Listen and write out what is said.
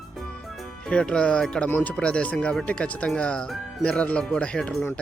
Heater ఇక్కడ మంచు ప్రదేశం కాబట్టి ఖచ్చితంగా మిర్రర్లకు కూడా హీటర్లు ఉంటాయి.